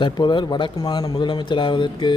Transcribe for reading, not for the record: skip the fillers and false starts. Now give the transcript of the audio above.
தற்போது அவர் வடக்கு மாகாண முதலமைச்சராவதற்கு.